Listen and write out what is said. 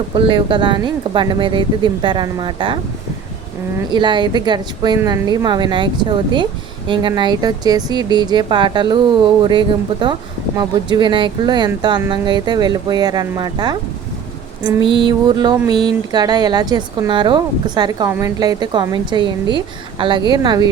చెప్పులు లేవు కదా అని ఇంకా బండి మీద అయితే దింపారనమాట. ఇలా అయితే గడిచిపోయిందండి మా వినాయక చవితి. ఇంకా నైట్ వచ్చేసి డీజే పాటలు ఊరేగింపుతో మా బుజ్జి వినాయకులు ఎంతో అందంగా అయితే వెళ్ళిపోయారనమాట. మీ ఊర్లో మీ ఇంటికాడ ఎలా చేసుకున్నారో ఒకసారి కామెంట్లో అయితే కామెంట్ చేయండి. అలాగే నా.